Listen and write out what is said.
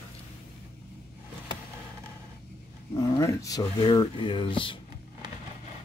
All right, so there is